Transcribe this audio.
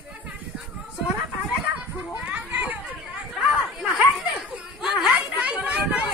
सोरा पाड़ेगा। नहाई।